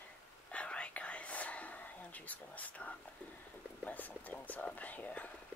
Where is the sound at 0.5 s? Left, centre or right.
Centre.